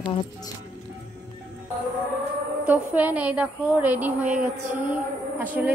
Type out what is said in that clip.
হচ্ছে। তো ফ্রেন্ড এই দেখো রেডি হয়ে গেছি। আসলে।